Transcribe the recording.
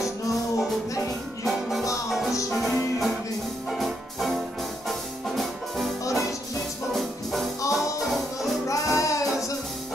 No pain you are receiving. Oh, this is smoke on the horizon.